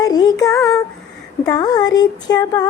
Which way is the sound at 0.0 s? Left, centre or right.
Centre.